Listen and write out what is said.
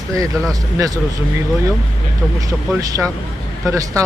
Стає для нас незрозумілою, тому що Польща перестала.